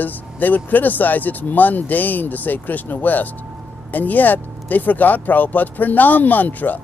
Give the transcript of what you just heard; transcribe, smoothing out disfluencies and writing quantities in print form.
They would criticize it's mundane to say Krishna West, and yet they forgot Prabhupada's Pranam mantra.